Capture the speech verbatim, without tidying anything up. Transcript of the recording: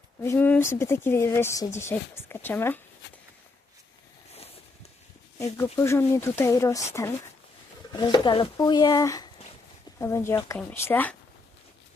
Weźmiemy sobie taki wyższy dzisiaj, poskaczemy. Jak go porządnie tutaj roz ten rozgalopuję, to będzie ok, myślę.